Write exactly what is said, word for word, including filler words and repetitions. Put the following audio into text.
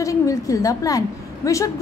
Will kill the plant. We should.